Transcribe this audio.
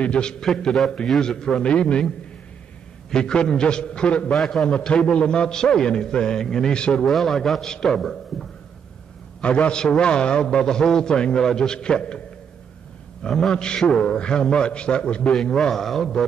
He just picked it up to use it for an evening. He couldn't just put it back on the table and not say anything. And he said, well, I got stubborn. I got so riled by the whole thing that I just kept it. I'm not sure how much that was being riled, but